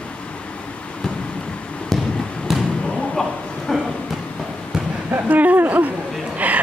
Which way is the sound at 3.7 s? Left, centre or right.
Centre.